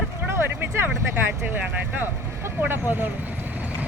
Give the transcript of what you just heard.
കൂടെ ഒരുമിച്ച് അവിടുത്തെ കാഴ്ചകൾ കാണാം കേട്ടോ. അപ്പോൾ കൂടെ പോന്നോളൂ.